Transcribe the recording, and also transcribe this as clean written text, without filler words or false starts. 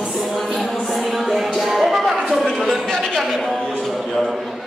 Everybody jump little bit. Me and the girl.